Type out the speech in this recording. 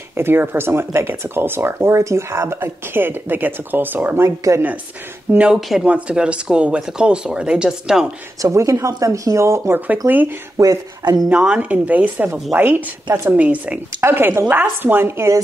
If you're a person that gets a cold sore, or if you have a kid that gets a cold sore, my goodness, no kid wants to go to school with a cold sore. They just don't. So if we can help them heal more quickly with a non-invasive light, that's amazing. Okay, the last one is